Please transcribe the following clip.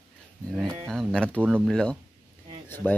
Ah, naratunob nila oh. Sabay.